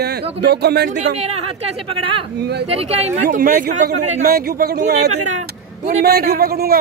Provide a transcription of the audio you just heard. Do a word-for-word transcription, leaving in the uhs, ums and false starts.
Document दिखा। मेरा हाथ कैसे पकड़ा? तेरी क्या हिम्मत? मैं क्यों पकड़ूं? मैं क्यों पकड़ूंगा हाथ? तो मैं क्यों पकड़ूंगा?